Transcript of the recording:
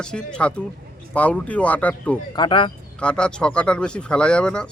ছাতু, পাউরুটি ও আটার টোপ। কাটা? কাটা 6 কাটার বেশি ফেলা যাবে না।